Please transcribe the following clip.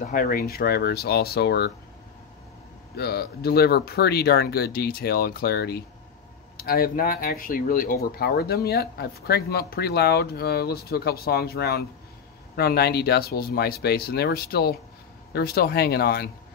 The HiRange drivers also are deliver pretty darn good detail and clarity. I have not actually really overpowered them yet. I've cranked them up pretty loud, listened to a couple songs around 90 decibels in my space, and they were still hanging on.